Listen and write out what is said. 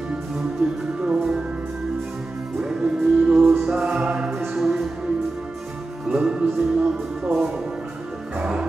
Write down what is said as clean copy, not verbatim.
Open door, where the needle's eye is waiting, closing on the floor. The